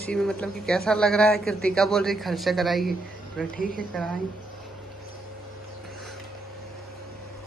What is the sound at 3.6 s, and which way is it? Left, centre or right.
Speech, left.